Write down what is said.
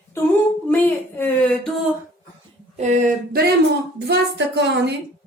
Тому ми беремо 2 стакани.